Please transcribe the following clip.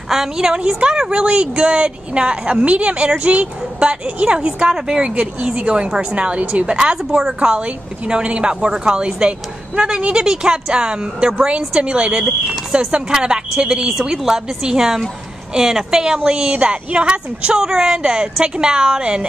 You know, and he's got a really good, you know, a medium energy, but, you know, he's got a very good easygoing personality too. But as a Border Collie, if you know anything about Border Collies, they, you know, they need to be kept, their brain stimulated, so some kind of activity. So we'd love to see him in a family that, you know, has some children to take him out and